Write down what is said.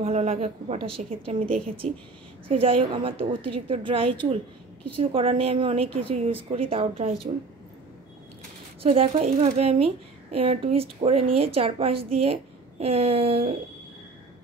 ভালো লাগে খোপাটা, সেক্ষেত্রে আমি দেখেছি। সো যাই হোক, আমার তো অতিরিক্ত ড্রাই চুল, কিছু করার নেই, আমি অনেক কিছু ইউজ করি তাও ড্রাই চুল। সো দেখো, এইভাবে আমি টুইস্ট করে নিয়ে চারপাশ দিয়ে।